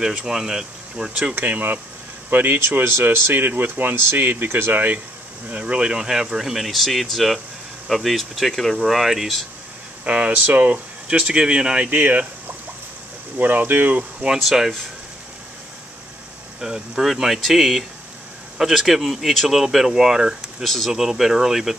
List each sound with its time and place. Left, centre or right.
0.0 s speech: centre
1.3 s speech: right
2.8 s speech: right
5.5 s speech: right; by 9.3 s centre
10.0 s speech: right
11.9 s speech: right
13.4 s speech: right
14.4 s speech: centre
16.5 s speech: centre
20.6 s speech: centre
20.9 s speech: centre